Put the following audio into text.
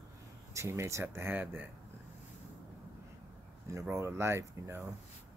Teammates have to have that. In the road of life, you know.